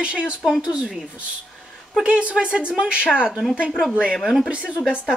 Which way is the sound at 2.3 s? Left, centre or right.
Centre.